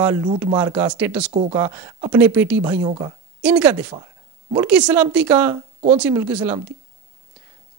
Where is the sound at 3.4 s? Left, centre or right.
Centre.